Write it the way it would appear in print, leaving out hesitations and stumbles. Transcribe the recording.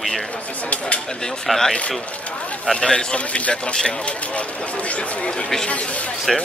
Year. And then you feel nice. Me too. And then there is something that don't change. Sir?